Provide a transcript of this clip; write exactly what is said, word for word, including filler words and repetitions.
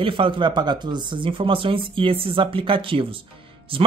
Ele fala que vai apagar todas essas informações e esses aplicativos.